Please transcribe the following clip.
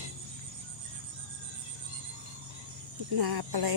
นาแปล